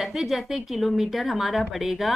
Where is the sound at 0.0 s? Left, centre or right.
Centre.